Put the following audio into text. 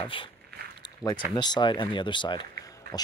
Lights on this side and the other side. I'll